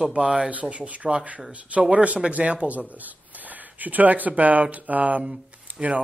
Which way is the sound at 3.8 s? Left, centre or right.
Right.